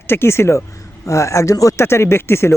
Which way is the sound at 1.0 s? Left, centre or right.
Left.